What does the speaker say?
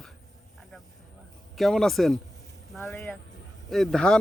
কেমন আছেন? ভালোই আছি। এই ধান।